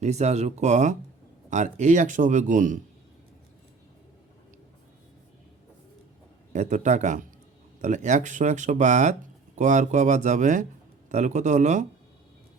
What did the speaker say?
নিচে আসবে ক, আর এই 100 হবে গুণ এত টাকা। তাহলে 100 100 বাদ, ক আর ক বাদ যাবে, তাহলে কত হলো?